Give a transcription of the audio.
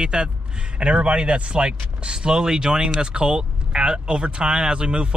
That and everybody that's like slowly joining this cult over time as we move forward.